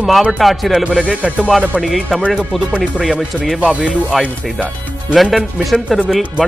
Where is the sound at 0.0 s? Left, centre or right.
Centre.